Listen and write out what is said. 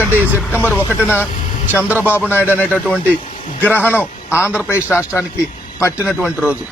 అంటే ఈ సెప్టెంబర్ 1న చంద్రబాబు నాయుడు అనేటటువంటి గ్రహణం ఆంధ్రప్రదేశ్ రాష్ట్రానికి పట్టినటువంటి రోజు.